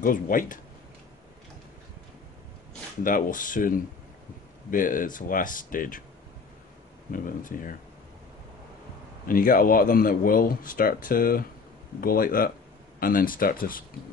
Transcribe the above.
Goes white, that will soon be at its last stage. Move it into here. And you get a lot of them that will start to go like that and then start to